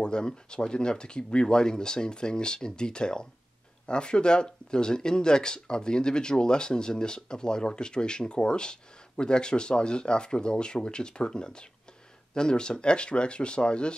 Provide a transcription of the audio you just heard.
Them so I didn't have to keep rewriting the same things in detail. After that, there's an index of the individual lessons in this applied orchestration course with exercises after those for which it's pertinent. Then there's some extra exercises.